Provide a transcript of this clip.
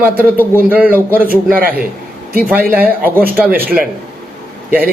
मात्र तो गोंधळ लवकरच उडणार आहे. ती फाईल आहे ऑगस्टा वेस्टलँड या.